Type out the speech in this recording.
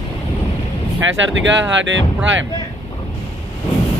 SR3 HD Prime.